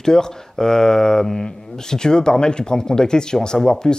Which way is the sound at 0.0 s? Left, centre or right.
Left.